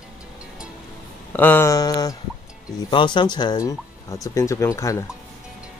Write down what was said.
礼包商城，好，这边就不用看了。